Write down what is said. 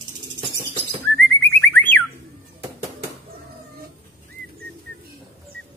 (no speech)